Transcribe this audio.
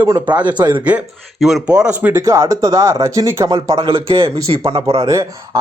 3 ப்ராஜெக்ட்ஸ்லாம் இருக்குது. இவர் போகிற ஸ்பீடுக்கு அடுத்ததாக ரஜினி கமல் படங்களுக்கு மியூசிக் பண்ண போகிறாரு.